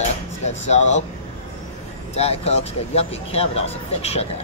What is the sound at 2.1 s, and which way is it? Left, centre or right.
Speech, left.